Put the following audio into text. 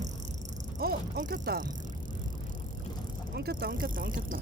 엉켰다. 엉켰다, 엉켰다, 엉켰다.